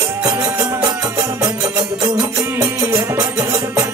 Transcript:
अरे समझत कर मन मजबूती, अरे।